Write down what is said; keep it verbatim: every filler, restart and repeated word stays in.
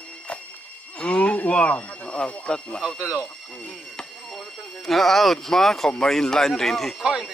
Two one. Out tlat ma. Out ma khop ma in line rin hi.